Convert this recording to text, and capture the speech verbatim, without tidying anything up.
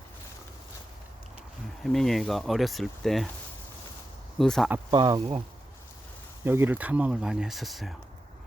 헤밍웨이가 어렸을 때 의사 아빠하고 여기를 탐험을 많이 했었어요.